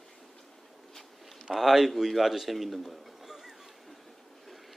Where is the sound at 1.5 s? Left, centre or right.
Centre.